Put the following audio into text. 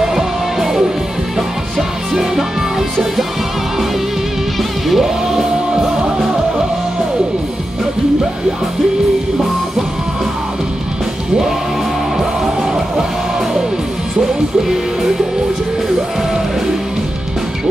Srdce nám se daj. Nevíme, jaký má plán. Jsou klid.